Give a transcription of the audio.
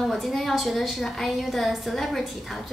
我今天要学的是 IU 的 Celebrity，它最。